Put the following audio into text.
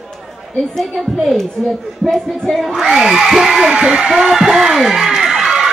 In second place, we have Presbyterian High, Chuang with 4 points.